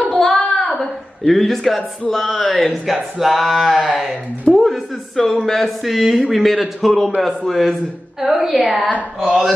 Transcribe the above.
Blob! You just got slimed. I just got slimed. Ooh, this is so messy. We made a total mess, Liz. Oh yeah. Oh,